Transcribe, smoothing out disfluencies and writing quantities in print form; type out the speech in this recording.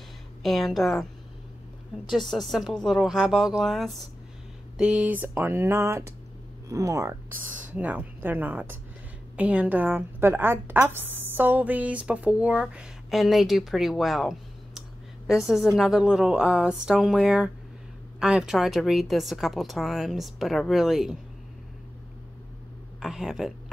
And just a simple little highball glass. These are not marked. No, they're not. And but I've sold these before, and they do pretty well. This is another little stoneware. I have tried to read this a couple times, but I haven't.